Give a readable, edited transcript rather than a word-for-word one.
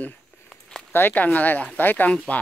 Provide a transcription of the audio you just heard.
ไซกังอะไรล่ะไซกังป่า